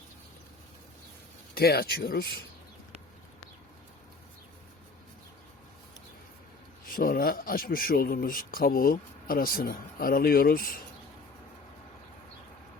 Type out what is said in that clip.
T açıyoruz. Sonra açmış olduğumuz kabuğu arasını aralıyoruz.